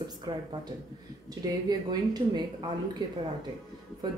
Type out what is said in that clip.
Subscribe button. Today we are going to make Aloo ke Parathe. For